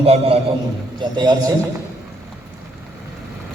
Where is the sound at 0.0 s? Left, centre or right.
Right.